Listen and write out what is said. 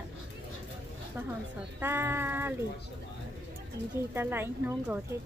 Paj hau ntxhov tag li. Ncig tab laj ib hnub nkaus thiab.